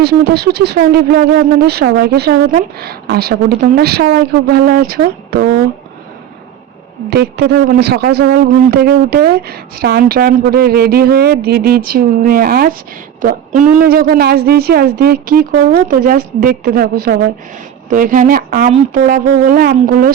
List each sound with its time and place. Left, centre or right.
0.0 s a man's voice: right
7.1 s a man's voice: right